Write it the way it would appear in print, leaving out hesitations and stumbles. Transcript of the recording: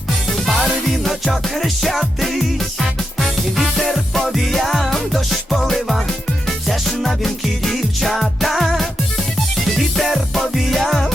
Барвіночок хрещатий, вітер повіяв, дощ полива, це ж на вінки дівчата, вітер повіяв.